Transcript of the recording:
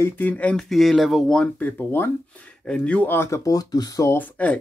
18 NCEA Level 1 Paper 1, and you are supposed to solve X.